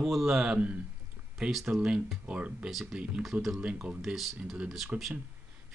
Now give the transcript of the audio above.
Will paste the link, or basically include the link of this into the description. If